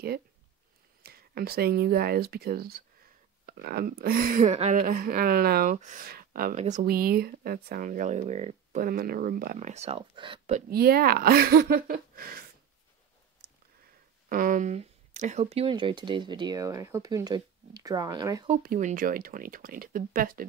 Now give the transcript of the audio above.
It. I'm saying you guys because I don't know. I guess we, that sounds really weird, but I'm in a room by myself. But yeah. I hope you enjoyed today's video, and I hope you enjoyed drawing, and I hope you enjoyed 2020 to the best of